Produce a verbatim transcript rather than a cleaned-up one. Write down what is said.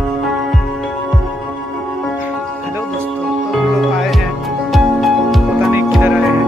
Hello दोस्तों, तो हम लोग आए हैं, पता नहीं किधर आए हैं।